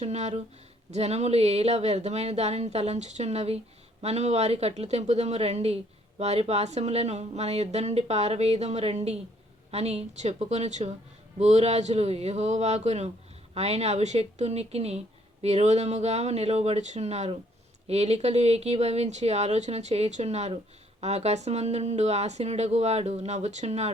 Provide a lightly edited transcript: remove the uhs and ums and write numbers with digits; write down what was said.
జనములు ఏల వ్యర్థమైన దానిని తలంచుచున్నవి? మనము వారి కట్లు తెంపుదము రండి, వారి పాశములను మన యొద్ద నుండి పారవేయుదము రండి అని చెప్పుకొనుచు భూరాజులు యెహోవాకును ఆయన అభిషిక్తునికిని విరోధముగా నిలువబడుచున్నారు. ఏలికలు ఏకీభవించి ఆలోచన చేయుచున్నారు. ఆకాశమందుండు ఆసీనుడగువాడు నవ్వుచున్నాడు.